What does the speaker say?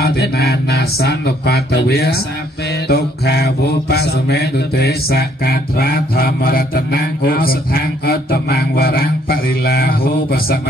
Tinā nassantupaddavā sabbe dukkhā vūpasamentu te. Sakkatvā dhammaratanaṃ osathaṃ uttamaṃ varaṃ pariḷāhūpasamanaṃ